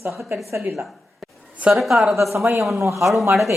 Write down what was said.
ಸಹಕರಿಸಲಿಲ್ಲ. ಸರಕಾರದ ಸಮಯವನ್ನು ಹಾಳು ಮಾಡದೆ.